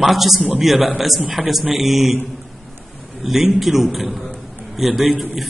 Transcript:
ما عادش اسمه APIPA بقى اسمه حاجة اسمها إيه؟ Link local. هي بدايته.